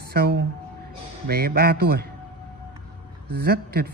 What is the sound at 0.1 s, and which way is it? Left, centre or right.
Speech, right.